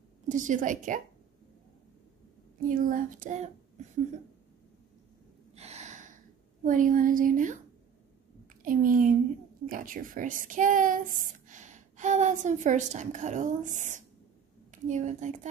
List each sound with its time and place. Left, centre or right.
0.3 s speech: right
2.7 s speech: right
5.6 s a sound: right
6.6 s speech: right
8.6 s a woman's voice: right